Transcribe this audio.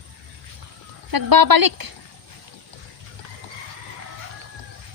Nagbabalik.